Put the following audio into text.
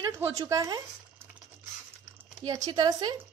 Minute हो चुका है, ये अच्छी तरह से।